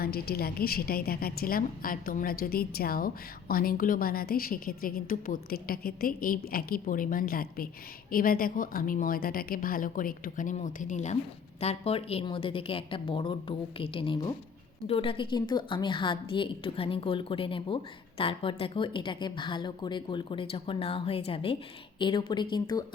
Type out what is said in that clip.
Quantity লাগে সেটাই দেখাচ্ছিলাম। আর তোমরা যদি চাও অনেকগুলো বানাতে, সেক্ষেত্রে কিন্তু প্রত্যেকটা ক্ষেত্রে এই একই পরিমাণ লাগবে। এবার দেখো আমি ময়দাটাকে ভালো করে একটুখানি মথে নিলাম। তারপর এর মধ্যে থেকে একটা বড় ডো কেটে নেব। ডোটাকে কিন্তু আমি হাত দিয়ে একটুখানি গোল করে নেব। তারপর দেখো এটাকে ভালো করে গোল করে যখন না হয়ে যাবে, এর ওপরে কিন্তু